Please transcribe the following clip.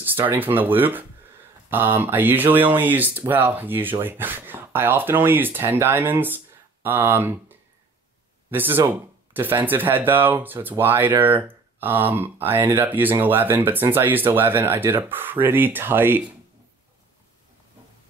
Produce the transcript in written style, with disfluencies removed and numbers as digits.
Starting from the loop, I usually only used, well, usually, I often only use 10 diamonds. This is a defensive head though, so it's wider. I ended up using 11, but since I used 11, I did a pretty tight